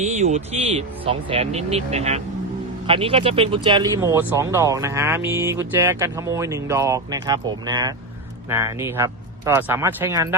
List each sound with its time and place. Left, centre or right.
0.0 s speech: right